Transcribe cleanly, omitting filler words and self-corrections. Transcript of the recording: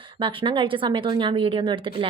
ഭക്ഷണം കഴിച്ച സമയത്തൊന്നും ഞാൻ വീഡിയോ ഒന്നും എടുത്തിട്ടില്ല.